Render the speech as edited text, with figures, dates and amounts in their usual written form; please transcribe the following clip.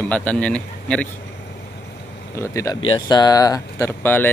Jembatannya nih ngeri. Kalau tidak biasa terpale.